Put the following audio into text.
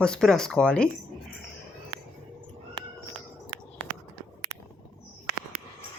పసుపు రాసుకోవాలి.